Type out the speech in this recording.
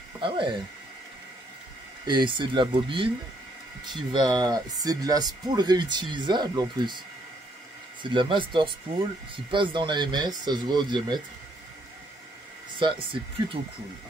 Ah ouais. Et c'est de la bobine qui va... C'est de la spool réutilisable en plus. C'est de la Master Spool qui passe dans la MS, ça se voit au diamètre. Ça, c'est plutôt cool.